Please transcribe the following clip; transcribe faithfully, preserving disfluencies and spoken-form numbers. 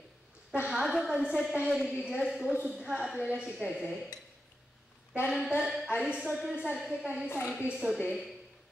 तर हा जो कन्सेप्ट आहे रिलिजियस, तो सुद्धा आपल्याला शिकायचा आहे. त्यानंतर अरिस्टॉटल सारखे काही सायंटिस्ट होते.